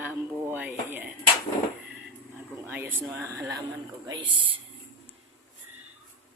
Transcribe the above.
Ang buhay, ayan. Bagong ayos na mga halaman ko, guys.